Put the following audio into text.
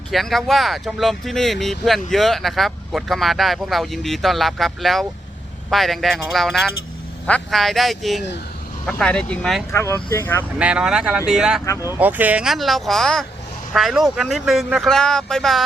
เขียนคำว่าชมรมที่นี่มีเพื่อนเยอะนะครับ กดเข้ามาได้พวกเรายินดีต้อนรับครับ แล้ว ป้ายแดงๆของเรานั้น ทักทายได้จริง ทักทายได้จริงไหม ครับผมจริงครับ แน่นอนนะการันตีนะ ครับผม โอเค งั้นเราขอถ่ายรูปกันนิดนึงนะครับบ๊ายบาย